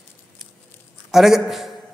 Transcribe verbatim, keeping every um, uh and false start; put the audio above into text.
और अगर।